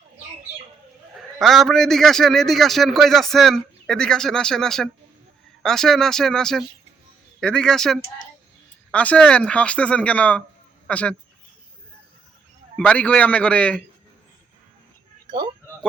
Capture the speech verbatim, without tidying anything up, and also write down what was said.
হ্যাঁ, আপনি এদিকে আসেন, এদিকে আসেন, কই যাচ্ছেন? এদিকে আসেন, আসেন, আসেন, আসেন, আসেন, আসেন, এদিকে আসেন, আসেন। হাসতেছেন কেন? আসেন। বাড়ি কই আপনি করে?